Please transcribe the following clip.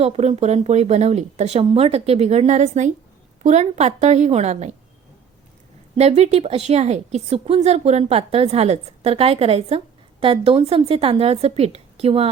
वापरून पुरणपोळी बनवली तर 100% बिघडणारच नाही, पुरण पातळही होणार नाही. नववी टीप अशी आहे की चुकून जर पुरण पातळ झालंच तर काय करायचं, त्यात 2 चमचे तांदळाचं पीठ किंवा